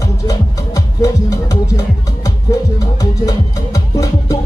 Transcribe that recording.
Kojema, Kojema, Kojema, Kojema, Kojema.